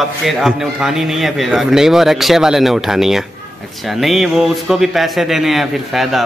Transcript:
आपने उठानी नहीं है फिर? नहीं, वो रिक्शे वाले ने उठानी है। अच्छा, नहीं वो उसको भी पैसे देने हैं फिर फायदा।